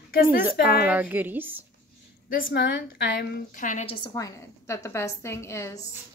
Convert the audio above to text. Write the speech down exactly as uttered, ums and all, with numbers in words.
These Because this are all our bag, goodies. this month, I'm kind of disappointed that the best thing is